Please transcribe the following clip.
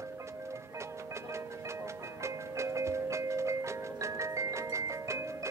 A little bit difficult here in the transition.